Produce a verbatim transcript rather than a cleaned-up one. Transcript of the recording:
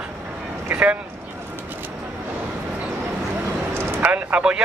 Que se han, han apoyado.